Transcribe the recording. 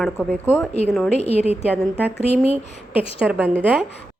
ಮಾಡ್ಕೋಬೇಕು. ಈಗ ನೋಡಿ, ಈ ರೀತಿಯಾದಂಥ ಕ್ರೀಮಿ ಟೆಕ್ಸ್ಚರ್ ಬಂದಿದೆ.